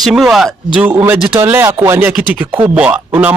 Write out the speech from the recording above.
Mheshimiwa, juu umejitolea kuwania kiti kikubwa, una